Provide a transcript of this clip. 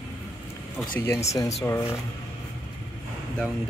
Oxygen sensor down.